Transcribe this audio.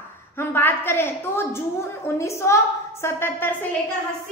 हम बात करें तो जून 1977 से लेकर